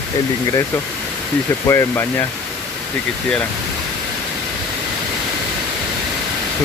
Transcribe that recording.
El ingreso y se pueden bañar si quisieran.